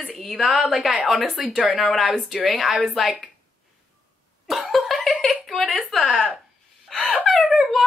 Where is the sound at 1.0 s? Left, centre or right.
Centre.